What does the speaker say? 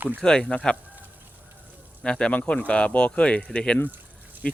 คุ้นเคยนะครับ นะแต่บางคนก็บ่เคยได้เห็น